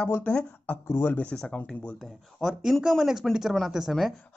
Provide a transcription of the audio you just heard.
बोलते हैं? Accrual basis accounting बोलते हैं। और income and expenditure बनाते समय